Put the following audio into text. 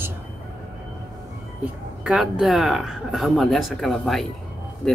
E cada rama dessa que ela vai